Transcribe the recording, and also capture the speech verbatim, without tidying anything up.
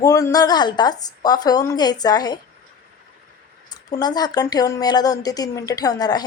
गूळ न घालताच वाफवून घ्यायचं आहे. पुन्हा झाकण ठेवून मी याला दोन ते तीन मिनटं ठेवणार आहे.